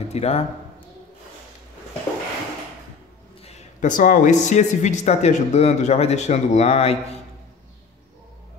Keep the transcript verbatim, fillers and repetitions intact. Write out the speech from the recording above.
Retirar. Pessoal, se esse vídeo está te ajudando, já vai deixando o like.